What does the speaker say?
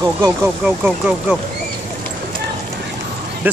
Go, go, go, go, go, go, go.